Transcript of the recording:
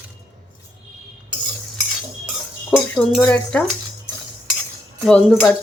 খুব সুন্দর একটা গন্ধ পাচ্ছি।